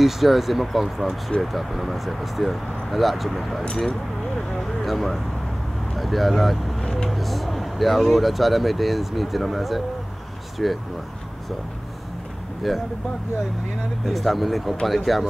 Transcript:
East Jersey, I come from straight up, you know what I say, but still, a lot Jamaica, you see? Yeah, man. They are a lot, they are road, I try to make the ends meet, you know what I say? Straight, man. So, yeah. Next time we link up on the camera.